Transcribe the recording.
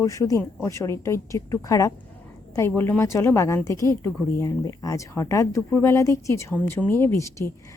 পরশু দিন ওর শরীরটা একটু একটু খারাপ, তাই বললো মা চলো বাগান থেকেই একটু ঘুরিয়ে আনবে। আজ হঠাৎ দুপুরবেলা দেখছি ঝমঝমিয়ে বৃষ্টি।